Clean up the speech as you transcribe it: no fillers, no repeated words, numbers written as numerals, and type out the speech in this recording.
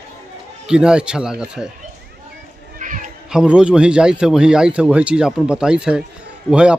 कि ना अच्छा लागत है। हम रोज़ वहीं जाइत है, वहीं आइत है, वही चीज़ आपन बताइत है, वह।